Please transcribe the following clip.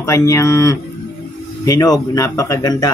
Kanyang hinog, napakaganda.